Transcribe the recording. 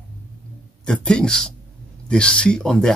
The things they see on their